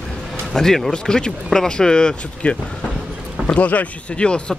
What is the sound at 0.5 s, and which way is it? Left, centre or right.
Speech, centre.